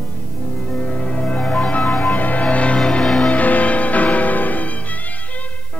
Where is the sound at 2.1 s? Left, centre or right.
Left; by 3.3 s centre.